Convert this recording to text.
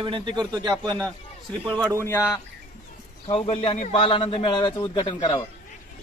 विनंती करतो की आपण श्रीफळ वाढवून या खाऊ गल्ली आणि बाल आनंद मेळाव्याचं उद्घाटन करावं.